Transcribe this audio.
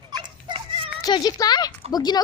Çocuklar bugün.